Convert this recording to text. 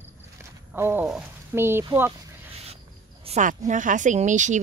โอ้มีพวก สัตว์นะคะ สิ่งมีชี